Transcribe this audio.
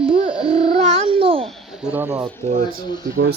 Brano. Burano attı, evet. Bir gol.